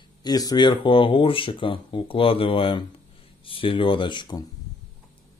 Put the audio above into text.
И сверху огурчика укладываем селедочку.